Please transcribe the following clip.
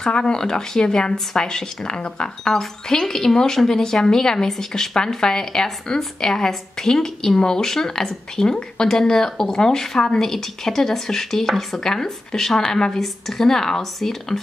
Und auch hier wären zwei Schichten angebracht. Auf Pink Emotion bin ich ja megamäßig gespannt, weil erstens, er heißt Pink Emotion, also pink, und dann eine orangefarbene Etikette, das verstehe ich nicht so ganz. Wir schauen einmal, wie es drinnen aussieht und